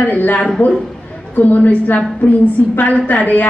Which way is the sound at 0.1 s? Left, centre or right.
Left.